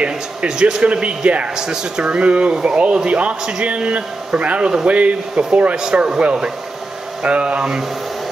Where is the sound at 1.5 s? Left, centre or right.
Centre; by 5.8 s right.